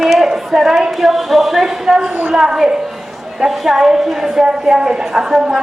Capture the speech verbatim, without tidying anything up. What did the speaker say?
ते सराई किंवा प्रोफेशनल मुलं आहेत का शाळेचे विद्यार्थी आहेत असं.